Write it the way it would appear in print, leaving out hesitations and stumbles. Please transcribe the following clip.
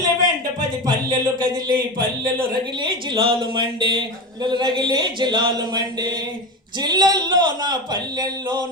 వెంట 10 పల్లెలు కదిలి, పల్లెలు రగిలి జిల్లాలు మండే, రగిలి జిల్లాలు మండే, జిల్లల్లో నా పల్లెల్లో.